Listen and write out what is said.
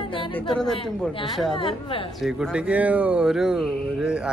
ഉത്തരം തെറ്റുമ്പോൾ. പക്ഷെ അത് ശ്രീകുട്ടിക്ക് ഒരു ഒരു.